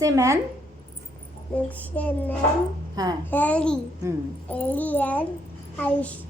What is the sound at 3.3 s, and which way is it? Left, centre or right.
A child's voice, centre.